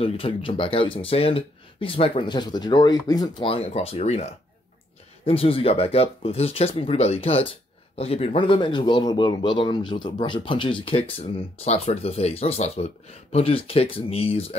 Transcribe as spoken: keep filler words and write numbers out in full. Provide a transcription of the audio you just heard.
Trying to jump back out using sand, he smacked right in the chest with the Chidori, leaving him flying across the arena. Then as soon as he got back up, with his chest being pretty badly cut, Sasuke appeared in front of him and just wailed and wailed and wailed on him, just with a brush of punches, kicks, and slaps right to the face. Not slaps, but punches, kicks, and knees.